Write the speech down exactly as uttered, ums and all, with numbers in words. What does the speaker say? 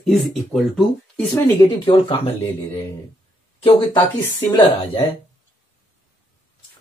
Is equal to, इसमें negative केवल common ले ले रहे हैं क्योंकि ताकि सिमिलर आ जाए।